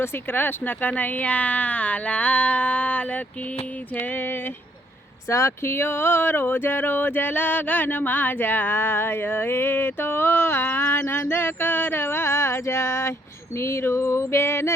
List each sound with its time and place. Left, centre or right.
0.0 s speech: left
5.3 s speech: left
13.6 s a sound: left